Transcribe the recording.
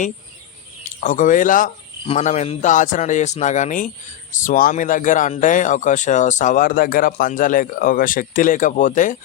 ఒకవేళ మనం ఎంత ఆచరణ చేసినా కానీ స్వామి దగ్గర అంటే ఒక సవార్ దగ్గర పంజా లేక ఒక శక్తి లేకపోతే.